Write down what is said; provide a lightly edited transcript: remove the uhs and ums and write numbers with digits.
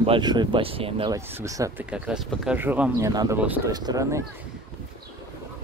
Большой бассейн. Давайте с высоты как раз покажу вам. Мне надо было с той стороны.